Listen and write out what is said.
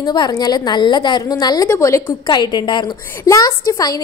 എന്ന് പറഞ്ഞാൽ നല്ലതായിരുന്നു, നല്ലതുപോലെ കുക്കായിട്ടുണ്ടായിരുന്നു. Last final.